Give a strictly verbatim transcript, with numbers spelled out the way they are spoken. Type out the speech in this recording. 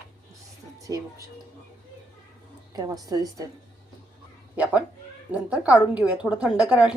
मस्त, हे बघू शकता काय मस्त दिसतंय. हे आपण नंतर काढून घेऊया, थोडं थंड करायला.